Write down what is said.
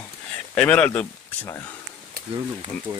에메랄드 빛이 나요. 이런 거 갖고.